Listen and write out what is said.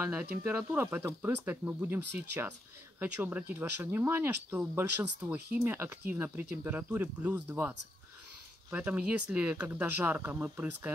Температура, поэтому прыскать мы будем сейчас. Хочу обратить ваше внимание, что большинство химии активно при температуре плюс 20. Поэтому если когда жарко, мы прыскаем.